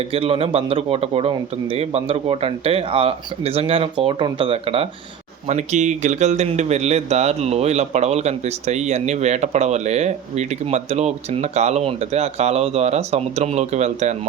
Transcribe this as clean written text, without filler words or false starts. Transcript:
దగ్గరలోనే బందరుకోట కూడా ఉంటుంది. బందరుకోట అంటే నిజంగానే కోట ఉంటుంది అక్కడ. మనకి గిలకలదిండి వెళ్ళే దారిలో ఇలా పడవలు కనిపిస్తాయి. ఇవన్నీ వేట పడవలే. వీటికి మధ్యలో ఒక చిన్న కాలువ ఉంటుంది. ఆ కాలువ ద్వారా సముద్రంలోకి వెళ్తాయి అన్నమాట.